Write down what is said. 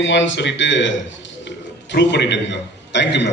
சொல்லிட்டு ப்ரூவ் பண்ணிட்டேங்க ma'am. Thank you ma'am.